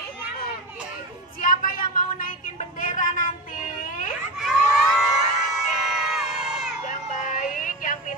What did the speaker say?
Oke. Siapa yang mau naikin bendera nanti? Oke. Yang baik, yang pintar.